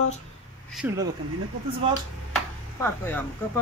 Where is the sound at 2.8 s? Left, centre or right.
Centre.